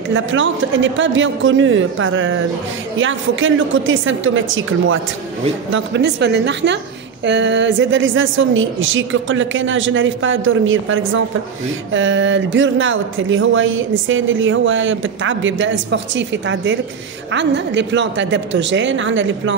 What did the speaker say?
La plante n'est pas bien connue par يعرفوا كان le côté symptomatique المواطن. Donc بالنسبة لنا إحنا زاد les insomnies، يجيك يقول لك أنا je n'arrive pas à dormir par exemple. ال burn-out اللي هو إنسان اللي هو بالتعب يبدا sportif يتعدى لك. عندنا les plantes adaptogènes، عندنا les plantes.